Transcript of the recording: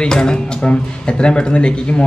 അപ്പം എത്രയും പെട്ടെന്ന് ലക്കിക്ക്.